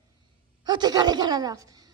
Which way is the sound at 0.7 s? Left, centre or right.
Centre.